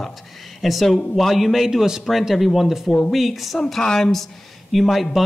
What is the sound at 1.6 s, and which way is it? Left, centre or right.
Speech, centre.